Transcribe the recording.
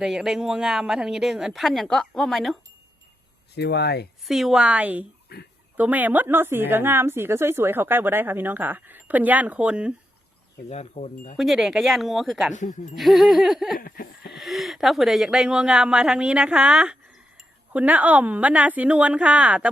อยากได้งัวงามมาทางนี้ได้อันพันอย่างก็ว่าไหมเนาะ CY CY ตัวแม่มดเนาะสีก็งามสีก็สวยๆเขาใกล้บ่ได้ค่ะพี่น้องค่ะ เพิ่นย่านคน เป็นย่านคนนะ คุณยายแดงก็ย่านงัวคือกัน ถ้าผู้ใดอยากได้งัวงามมาทางนี้นะคะ คุณน้าอ่อมมนาสีนวลค่ะ